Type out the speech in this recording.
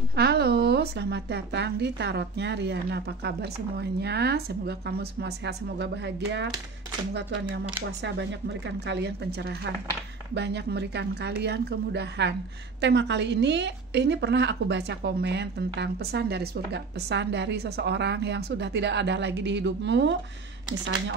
Halo, selamat datang di Tarotnya Riana. Apa kabar semuanya? Semoga kamu semua sehat, semoga bahagia. Semoga Tuhan Yang Maha Kuasa banyak memberikan kalian pencerahan, banyak memberikan kalian kemudahan. Tema kali ini pernah aku baca komen tentang pesan dari surga, pesan dari seseorang yang sudah tidak ada lagi di hidupmu. Misalnya.